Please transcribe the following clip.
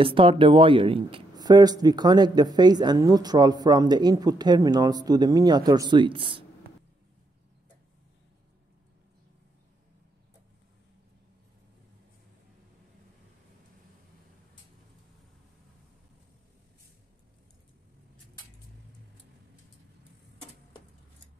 Start the wiring. First, we connect the phase and neutral from the input terminals to the miniature switch.